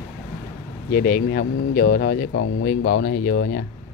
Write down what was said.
Dây điện thì không vừa thôi chứ còn nguyên bộ này thì vừa nha.